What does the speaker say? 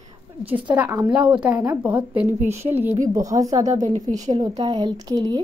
जिस तरह आंवला होता है ना बहुत बेनिफिशियल, ये भी बहुत ज़्यादा बेनिफिशियल होता है हेल्थ के लिए।